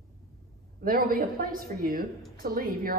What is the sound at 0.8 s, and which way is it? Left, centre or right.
Speech, right.